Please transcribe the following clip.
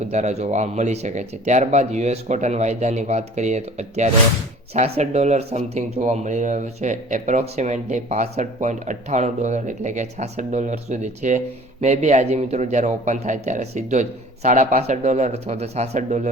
સુધારા જોવા મળી શકે છે. ત્યારબાદ યુએસ કોટન વાયદાની વાત કરીએ તો અત્યારે $66 સમથિંગ જોવા મળી રહ્યો છે. એપ્રોક્સિમેટલી $65.98 એટલે કે $66 સુધી છે. મે બી આજે મિત્રો, જ્યારે ઓપન થાય ત્યારે સીધો જ $65.50 અથવા તો $66.